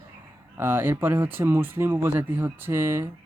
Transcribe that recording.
এরপরে হচ্ছে মুসলিম উপজাতি হচ্ছে।